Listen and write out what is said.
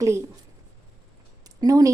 No need.